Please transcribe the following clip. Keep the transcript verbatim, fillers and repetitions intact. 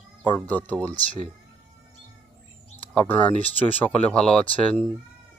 অরূপ দত্ত বলছি। আপনারা নিশ্চয়ই সকলে ভালো আছেন।